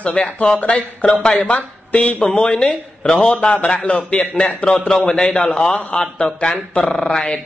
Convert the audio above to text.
សវៈធម៌ក្តី ក្នុងបច្ចុប្បន្នទី6នេះ រហូតដល់បរលោកទៀត អ្នកទ្រទ្រង់វិន័យដ៏ល្អអត់ទៅកាន់ប្រែត។